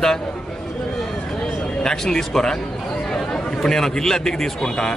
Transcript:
Action తీసుకోరా? ఇప్పుడు నేను ఒక ఇల్లు అద్దెకి తీసుకుంటా.